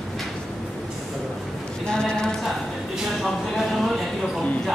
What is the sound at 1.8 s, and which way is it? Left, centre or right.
Clip-clop, centre.